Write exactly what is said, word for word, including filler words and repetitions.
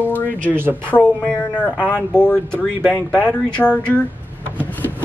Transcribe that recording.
Storage. There's a ProMariner onboard three bank battery charger.